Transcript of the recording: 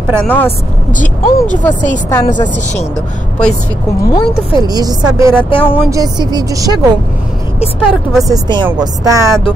Para nós de onde você está nos assistindo, pois fico muito feliz de saber até onde esse vídeo chegou. Espero que vocês tenham gostado.